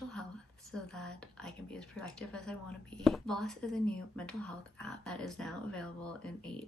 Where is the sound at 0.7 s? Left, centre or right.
Centre.